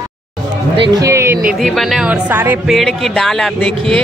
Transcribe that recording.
देखिए ये निधि बन है और सारे पेड़ की डाल आप देखिए।